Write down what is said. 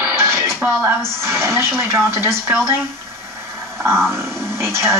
Well, I was initially drawn to this building because